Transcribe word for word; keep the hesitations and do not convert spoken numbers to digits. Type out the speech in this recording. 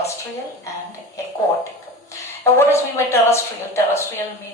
Terrestrial and aquatic. Now, what does mean by terrestrial? Terrestrial means